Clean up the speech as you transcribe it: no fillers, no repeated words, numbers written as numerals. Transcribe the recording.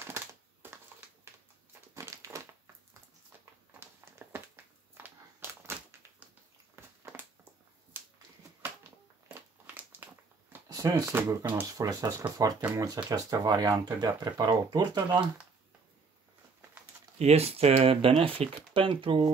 Sunt sigur că nu o să folosească foarte mulți această variantă de a prepara o turtă, dar este benefic pentru